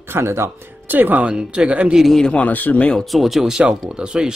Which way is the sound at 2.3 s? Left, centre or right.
Left.